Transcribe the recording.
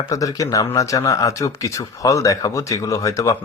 আপনাদেরকে নাম না জানা আজব কিছু ফল দেখাবো, যেগুলো হয়তো।